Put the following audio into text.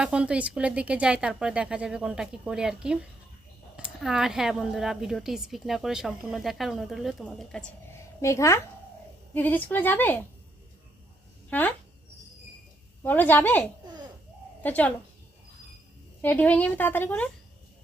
এখন তো স্কুলের দিকে যাই, তারপরে দেখা যাবে কোনটা কি করে আর কি। আর হ্যাঁ বন্ধুরা, ভিডিওটি স্কিপ না করে সম্পূর্ণ দেখার অনুরোধ রইল তোমাদের কাছে। মেঘা দিদির স্কুলে যাবে? হ্যাঁ বলো, যাবে? তা চলো, রেডি হয়নি আমি তাড়াতাড়ি করে।